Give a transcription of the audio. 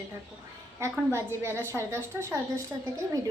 থাকো। এখন বাজে বেলা 10:30, 10:30 থেকে ভিডিও।